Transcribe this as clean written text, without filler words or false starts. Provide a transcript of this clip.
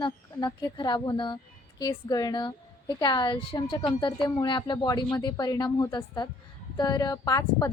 नखे खराब होणं, केस गळणं हे कॅल्शियमच्या कमतरतेमुळे आपल्या बॉडीमध्ये परिणाम होत असतात. तर 5 पदार्थ.